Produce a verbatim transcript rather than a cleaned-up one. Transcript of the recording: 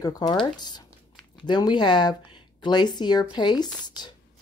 Cards. Then we have Glacier Paste.